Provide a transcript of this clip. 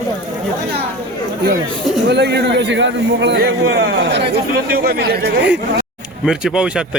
मिरची पाहू शकता.